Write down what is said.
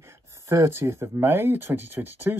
30th of May 2022.